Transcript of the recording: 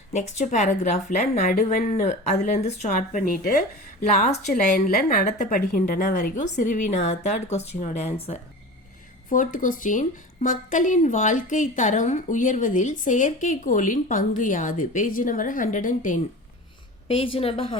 Next பேராகிராஃபில் நடுவன் அதுலேருந்து start பண்ணிட்டு last லைனில் நடத்தப்படுகின்றன வரைக்கும் சிறுவினா தேர்ட் கொஸ்டினோட answer. Fourth question, மக்களின் வாழ்க்கை தரம் உயர்வதில் செயற்கைக்கோளின் பங்கு யாது? Page number 110. Page number.